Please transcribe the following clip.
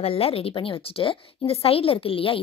லெவலில் ரெடி பண்ணி வச்சுட்டு இந்த சைடில் இருக்கு இல்லையா,